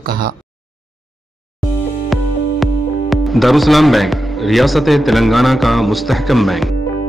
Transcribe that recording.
कहा। दारुसलाम बैंक, रियासत तेलंगाना का मुस्तहकम बैंक।